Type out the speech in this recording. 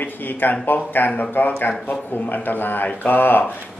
วิธีการป้องกันแล้วก็การควบคุมอันตรายก็